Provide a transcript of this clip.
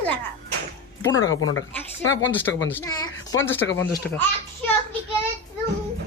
15 টাকা, 15 টাকা। না, 50 টাকা, 50 টাকা, 50 টাকা, 50 টাকা। 100 বিকেলে তুমি।